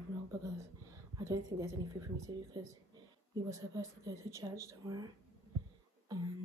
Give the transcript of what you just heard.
Vlog because I don't think there's anything for me to do because we were supposed to go to church tomorrow and.